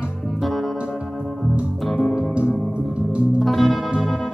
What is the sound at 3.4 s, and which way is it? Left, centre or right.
Music, centre.